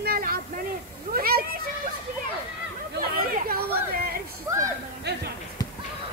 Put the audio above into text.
الملعب ماني. ايش المشكلة؟ على فكرة هو بيعرفش يتصدى.